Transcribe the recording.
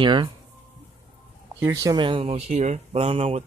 Here. Here's some animals here, but I don't know what.